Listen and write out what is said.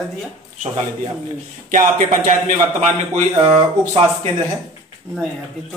दिया। शौचालय दिया आपने। क्या आपके पंचायत में वर्तमान में कोई उप स्वास्थ्य केंद्र है? नहीं, अभी तो।